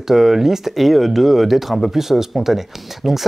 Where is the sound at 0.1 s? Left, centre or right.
Centre.